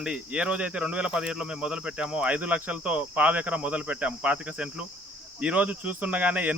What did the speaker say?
ఏ రోజైతే 2017లో మేము మొదలు పెట్టామో 5 లక్షలతో పావు ఎకరం మొదలు పెట్టాము, 25 సెంట్లు. ఈ రోజు చూస్తుండగానే.